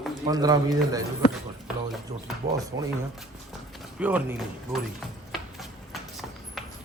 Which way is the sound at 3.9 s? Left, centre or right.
Centre.